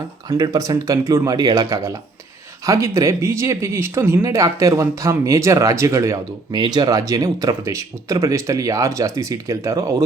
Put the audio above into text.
100% conclude ಮಾಡಿ ಹೇಳೋಕ್ಕಾಗಲ್ಲ. ಹಾಗಿದ್ದರೆ ಬಿಜೆಪಿಗೆ ಇಷ್ಟೊಂದು ಹಿನ್ನಡೆ ಆಗ್ತಾ ಇರುವಂಥ ಮೇಜರ್ ರಾಜ್ಯಗಳು ಯಾವುದು? ಮೇಜರ್ ರಾಜ್ಯನೇ ಉತ್ತರ ಪ್ರದೇಶ್. ಉತ್ತರ ಪ್ರದೇಶದಲ್ಲಿ ಯಾರು ಜಾಸ್ತಿ ಸೀಟ್ ಗೆಲ್ತಾರೋ ಅವರು.